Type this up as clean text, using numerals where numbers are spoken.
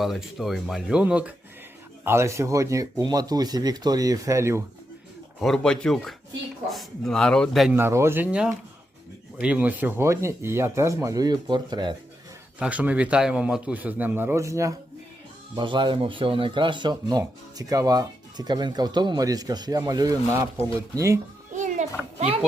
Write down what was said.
Але чудовий малюнок. Але сьогодні у матусі Вікторії Фелів Горбатюк день народження. Рівно сьогодні, і я теж малюю портрет. Так що ми вітаємо матусю з днем народження. Бажаємо всього найкращого. Но цікавинка в тому, Марічка, що я малюю на полотні І на і